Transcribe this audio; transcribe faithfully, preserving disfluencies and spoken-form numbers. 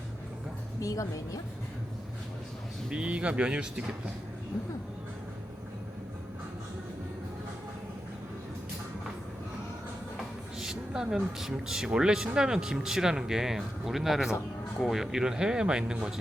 그런가? 미가 면이야? 미가 면일 수도 있겠다. 음. 신라면 김치. 원래 신라면 김치라는 게 우리나라에는 없어. 없고 이런 해외에만 있는 거지.